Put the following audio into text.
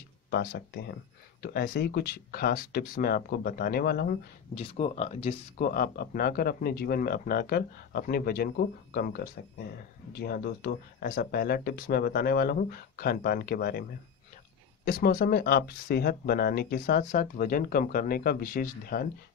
पा सकते हैं। तो ऐसे ही कुछ खास टिप्स मैं आपको बताने वाला हूं जिसको आप अपनाकर अपने जीवन में अपनाकर अपने वजन को कम कर सकते हैं। जी हाँ दोस्तों, ऐसा पहला टिप्स मैं बताने वाला हूं खान पान के बारे में। इस मौसम में आप सेहत बनाने के साथ साथ वजन कम करने का विशेष ध्यान